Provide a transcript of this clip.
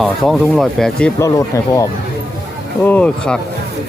สองถุง180แล้วลดให้พร้อม โอ้ยคัก